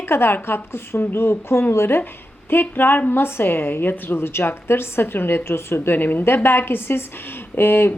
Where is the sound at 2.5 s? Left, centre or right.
Left.